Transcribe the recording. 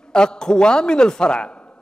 أقوى من الفرع.